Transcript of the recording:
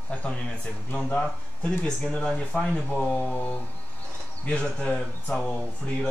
Tak to mniej więcej wygląda. Tryb jest generalnie fajny, bo bierze tę całą free.